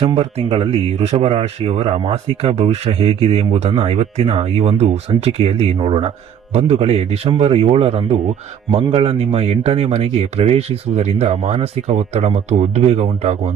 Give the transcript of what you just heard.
December ತಿಂಗಳಲ್ಲಿ ವೃಷಭ ರಾಶಿಯವರ ಮಾಸಿಕ ಭವಿಷ್ಯ ಹೇಗಿದೆ ಎಂಬುದನ್ನು ಇವತ್ತಿನ ಈ ಒಂದು ಸಂಚಿಕೆಯಲ್ಲಿ ನೋಡೋಣ. ಬಂಧುಗಳೇ, ಡಿಸೆಂಬರ್ 7ರಂದು ಮಂಗಳ ನಿಮ್ಮ 8ನೇ ಮನೆಗೆ ಪ್ರವೇಶಿಸುವುದರಿಂದ ಮಾನಸಿಕ ಒತ್ತಡ ಮತ್ತು ಉದ್ವೇಗ ಉಂಟಾಗುವಂತ.